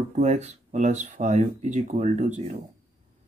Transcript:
2x plus 5 is equal to 0.